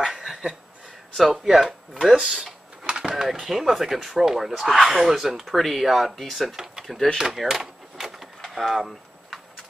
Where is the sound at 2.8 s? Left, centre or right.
Centre.